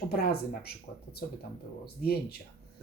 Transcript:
Obrazy na przykład, to co by tam było? Zdjęcia.